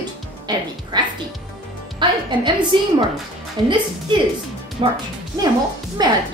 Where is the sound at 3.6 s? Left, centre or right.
Centre.